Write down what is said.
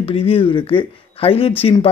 Preview இருக்குது. Highlight scene.